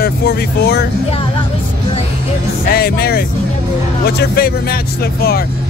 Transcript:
4v4? Yeah, that was great. It was so fun Hey, Mary, seeing everyone what's your favorite match so far?